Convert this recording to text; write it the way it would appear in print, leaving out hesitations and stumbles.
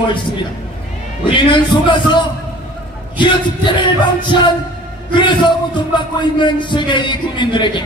있습니다. 우리는 속아서 퀴어 축제를 방치한, 그래서 고통받고 있는 세계의 국민들에게.